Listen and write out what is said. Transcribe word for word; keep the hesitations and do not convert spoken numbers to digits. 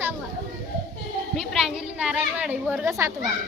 मी प्रांजली नारायण वाडे, वर्ग सातवा.